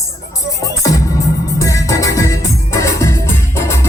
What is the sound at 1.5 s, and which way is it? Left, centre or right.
Music, centre.